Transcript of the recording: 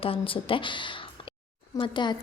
ಅನಿಸುತ್ತೆ. ಮತ್ತು.